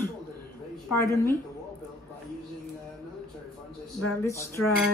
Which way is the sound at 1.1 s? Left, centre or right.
Centre.